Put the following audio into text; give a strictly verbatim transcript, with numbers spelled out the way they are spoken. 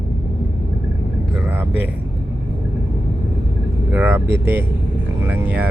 Grabe. Gravity ang nangyari.